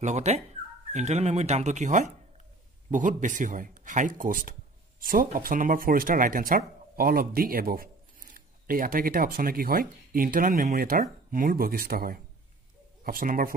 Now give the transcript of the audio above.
লগতে ইণ্টাৰনেল মেমৰিৰ দামটো কি হয়? বহুত বেছি হয়, high cost. So option number 4 is the right answer, all of the above. এই আটাইকেইটা অপশ্যনে কি হয়? ইণ্টাৰনেল মেমৰি এটাৰ মূল বৈশিষ্ট্য হয়। Option number 4।